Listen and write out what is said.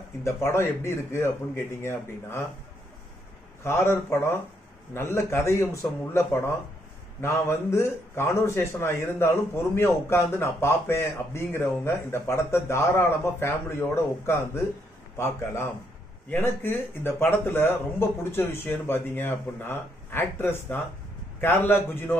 இந்த படம் எப்படி இருக்கு அப்படின்னு கேட்டீங்க அப்படின்னா, ஹாரர் படம், நல்ல கதை அம்சம் உள்ள படம். நான் வந்து கான்வர்சேஷனா இருந்தாலும் பொறுமையா உட்கார்ந்து நான் பார்ப்பேன் அப்படிங்கிறவங்க இந்த படத்தை தாராளமா ஃபேமிலியோட உட்கார்ந்து பார்க்கலாம். எனக்கு இந்த படத்துல ரொம்ப பிடிச்ச விஷயம்னு பாத்தீங்க அப்படின்னா ஆக்ட்ரஸ் தான். கேரளா குஜினோ.